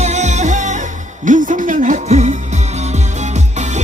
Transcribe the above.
윤석열 하트.